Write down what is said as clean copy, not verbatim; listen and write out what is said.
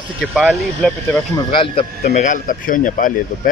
Και πάλι, βλέπετε, έχουμε βγάλει τα μεγάλα τα πιόνια πάλι εδώ πέρα.